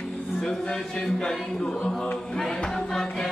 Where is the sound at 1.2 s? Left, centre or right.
Centre.